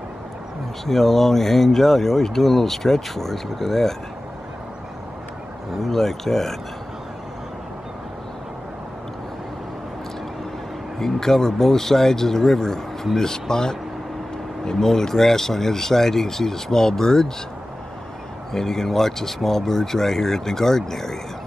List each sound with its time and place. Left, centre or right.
0.8 s speech: centre
5.7 s speech: centre
11.0 s speech: centre
18.5 s speech: centre